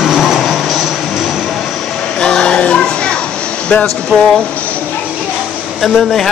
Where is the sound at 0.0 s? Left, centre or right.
Centre.